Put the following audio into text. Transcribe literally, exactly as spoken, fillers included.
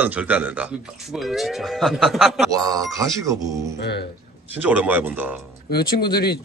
절대 안 된다. 죽어요, 진짜. 와, 가시거북. 네. 진짜 오랜만에 본다. 이 친구들이.